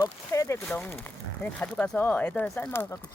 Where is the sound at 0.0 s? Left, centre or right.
Centre.